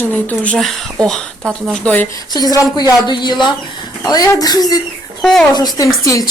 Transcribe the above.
То вже. О, тато наш доє. Сьогодні зранку я доїла, але я, друзі, ходжу з тим стільчиком.